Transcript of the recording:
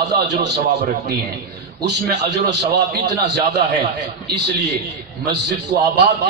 अजर सवाब रखती हैं, उसमें अजर सवाब इतना ज्यादा है। इसलिए मस्जिद को आबाद।